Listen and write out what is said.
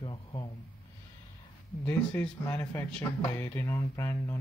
Your home. This is manufactured by a renowned brand known